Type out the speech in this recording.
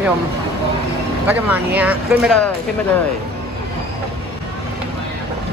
ชม ก็จะมานี้ฮะขึ้นไปเลยขึ้นไปเลย